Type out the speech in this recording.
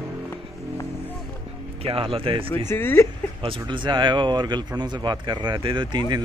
क्या हालत है इसकी? कुछ भी। हॉस्पिटल से आए हो और गर्लफ्रेंडों से बात कर रहे थे तो 3 दिन।